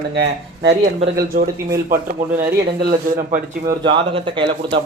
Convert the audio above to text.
நிறைய நண்பர்கள் ஜோதிடத்தி மேல் பற்று கொண்டு நிறைய இடங்கள்ல ஜோதிடம் படிச்சுமே ஒரு ஜாதகத்தை கையில கொடுத்தா.